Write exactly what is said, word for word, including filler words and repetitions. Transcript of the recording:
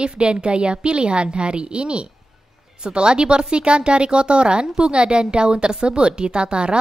Dan gaya pilihan hari ini. Setelah dibersihkan dari kotoran, bunga dan daun tersebut ditata.